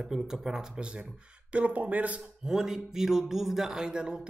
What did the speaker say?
Pelo Campeonato Brasileiro. Pelo Palmeiras, Rony virou dúvida, ainda não